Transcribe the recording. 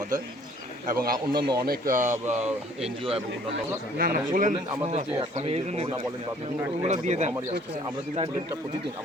এবং অন্যান্য অনেক এনজিও এবং অন্যান্য আমাদের যে এখন যে করোনা বলেন বা বিভিন্ন মহামারী আসতেছে, আমরা যদি পোলেনটা প্রতিদিন।